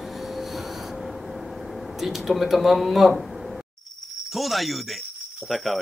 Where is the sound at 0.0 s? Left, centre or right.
Centre.